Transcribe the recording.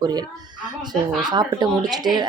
பொரியல். ஸோ சாப்பிட்டு முடிச்சுட்டு.